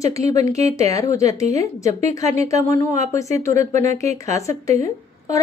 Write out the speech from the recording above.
चकली बनके तैयार हो जाती है। जब भी खाने का मन हो आप इसे तुरंत बना के खा सकते हैं। और